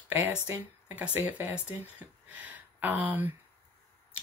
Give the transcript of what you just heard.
Fasting. I think I said fasting.